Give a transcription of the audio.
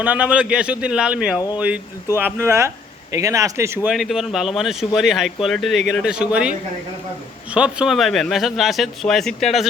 ওনার নাম হলো গিয়াসউদ্দিন লাল মিয়া। ওই তো আপনারা এখানে আসলে সুপারি নিতে পারেন, ভালো মানের সুপারি, হাই কোয়ালিটির এ গ্রেডের সুপারি সব সময় পাইবেন। মেসাজ রাশেদ সোয়াইসিট আছে।